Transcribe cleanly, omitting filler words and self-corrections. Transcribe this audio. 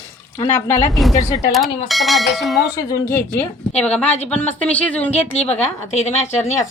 आणि आपल्याला 3-4 शिट्ट्या लावून मस्त भाजी अशी मऊ शिजवून घ्यायची. हे बघा, भाजी पण मस्त मी शिजवून घेतली बघा. आता इथे मॅशरनी असं.